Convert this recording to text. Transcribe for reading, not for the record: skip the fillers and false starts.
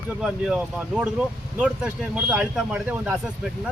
ನೋಡಿದ್ರು. ನೋಡಿದ ತಕ್ಷಣ ಏನು ಮಾಡಿದ್ರು, ಅಳತೆ ಮಾಡಿದೆ ಒಂದು ಅಸೆಸ್ಮೆಂಟ್ನ.